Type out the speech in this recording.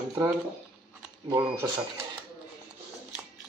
Entrar, volvemos a salir.